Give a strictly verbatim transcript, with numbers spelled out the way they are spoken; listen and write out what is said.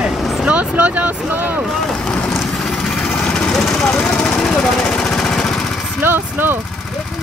Slow slow जाओ, slow slow slow.